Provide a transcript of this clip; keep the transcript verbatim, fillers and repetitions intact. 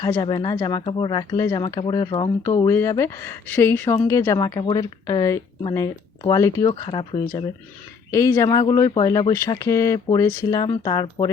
যাবে না। জামা কাপড় রাখলে জামা কাপড়ের রঙ তো উড়ে যাবে, সেই সঙ্গে জামা কাপড়ের মানে কোয়ালিটিও খারাপ হয়ে যাবে। এই জামাগুলোই পয়লা বৈশাখে পরেছিলাম, তারপরে।